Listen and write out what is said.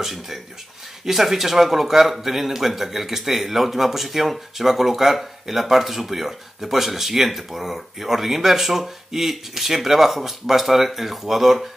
Los incendios. Y estas fichas se van a colocar teniendo en cuenta que el que esté en la última posición se va a colocar en la parte superior, después en la siguiente por orden inverso y siempre abajo va a estar el jugador.